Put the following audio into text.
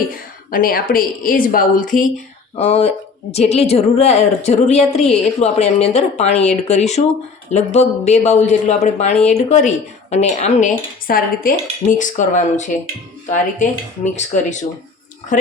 અને આપણે એ જ બાઉલથી જેટલી જરૂરિયાત રહીએ એટલું આપણે એમની અંદર પાણી એડ કરીશું. લગભગ 2 બાઉલ જેટલું આપણે પાણી એડ કરી અને આમને સારી રીતે મિક્સ કરવાનું છે. તો આ રીતે મિક્સ કરીશું.